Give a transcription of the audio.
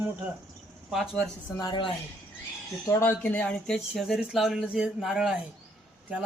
मोठं 5 वर्षाचं नारळ आहे, ते तोडावं की नाही आणि ते शेजारीच लावलेलं जे नारळ आहे त्याला.